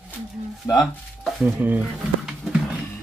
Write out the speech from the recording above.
¿Va?